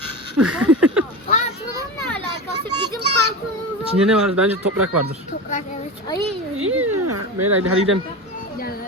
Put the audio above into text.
Pantolon ne alakası? Bizim pantolonumuz İçinde ne var? Bence toprak vardır. Toprak, evet. Ay. Meyra, hadi gidelim.